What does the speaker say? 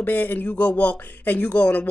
Bed and you go walk and you go on a walk.